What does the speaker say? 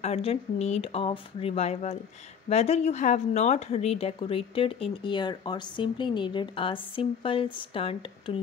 Urgent need of revival. Whether you have not redecorated in year or simply needed a simple stunt to